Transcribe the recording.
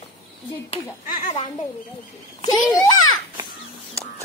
గట్టిగా.